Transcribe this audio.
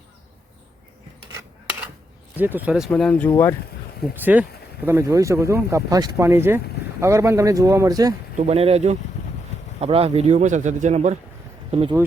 છે તો સરસ મજાનું જુવાર ઉગશે. તો તમે જોઈ શકો છો કે આ ફર્સ્ટ પાણી છે. આગળ પણ તમને જોવા મળશે, તો બને રહેજો આપણા વિડીયોમાં. સાથે ચેનલ પર તમે જોઈ.